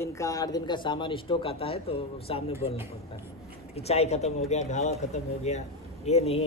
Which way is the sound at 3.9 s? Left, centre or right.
Left.